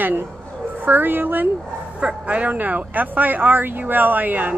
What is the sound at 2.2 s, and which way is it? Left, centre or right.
Speech, right.